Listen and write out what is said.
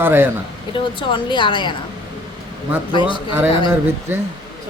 2.5 আনা। এটা হচ্ছে অনলি 2.5 আনা। মাত্র 22 ক্যারেট। 2.5 আনার ভিতরে।